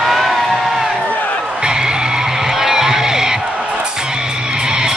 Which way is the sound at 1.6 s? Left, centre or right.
Right.